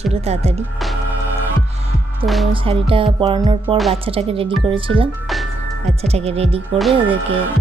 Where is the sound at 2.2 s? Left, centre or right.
Centre.